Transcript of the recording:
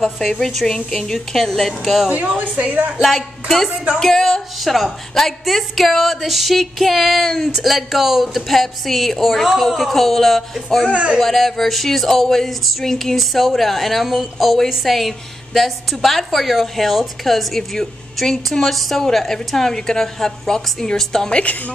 A favorite drink and you can't let go. Do you always say that? Like this girl, shut up. Like this girl that she can't let go the Pepsi or the Coca-Cola or whatever. She's always drinking soda, and I'm always saying that's too bad for your health, because if you drink too much soda every time, you're gonna have rocks in your stomach.